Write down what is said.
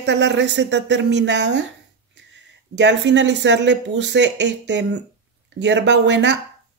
Está la receta terminada. Ya al finalizar le puse hierbabuena.